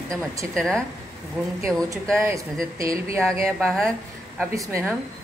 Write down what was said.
एकदम अच्छी तरह गूंद के हो चुका है, इसमें से तेल भी आ गया बाहर। अब इसमें हम